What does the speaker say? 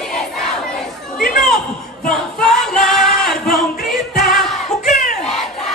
De novo! Vão falar, vão gritar. O quê?